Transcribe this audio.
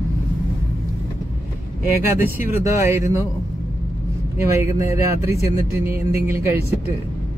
ഏകാദശി വ്രതമായിരുന്നു. ഇനി വൈകുന്നേരം രാത്രി ചെന്നിട്ട് ഇനി എന്തെങ്കിലും കഴിച്ചിട്ട്.